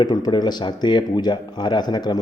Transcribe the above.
ഉൾപ്പെടെയുള്ള ശാക്തേയ പൂജ ആരാധനാക്രമ.